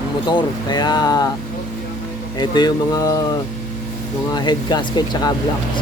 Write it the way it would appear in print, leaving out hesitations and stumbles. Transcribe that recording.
Motor. Kaya ito yung mga head gasket tsaka blocks.